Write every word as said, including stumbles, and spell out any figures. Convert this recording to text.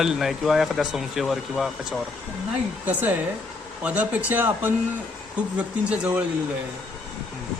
नाही किंवा एखाद्या संस्थेवर किंवा कशावर? नाही, कसं आहे, पदापेक्षा आपण खूप व्यक्तींच्या जवळ गेलेलो आहे.